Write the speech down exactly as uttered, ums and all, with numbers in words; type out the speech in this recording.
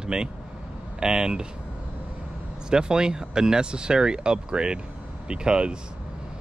To me, and it's definitely a necessary upgrade because